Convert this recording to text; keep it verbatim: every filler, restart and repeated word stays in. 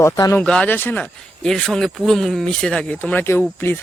লতানো গাছ আছে না, এর সঙ্গে পুরো মিশে থাকে। তোমরা কেউ প্লিজ।